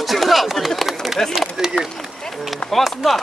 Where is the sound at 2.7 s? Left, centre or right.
Centre.